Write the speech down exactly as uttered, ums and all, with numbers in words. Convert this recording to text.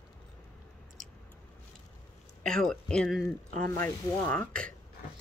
Out in on my walk.